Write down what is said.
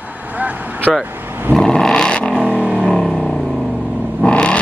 Track.